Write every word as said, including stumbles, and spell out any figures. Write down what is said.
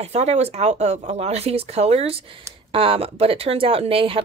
I thought I was out of a lot of these colors, um, but it turns out Nay had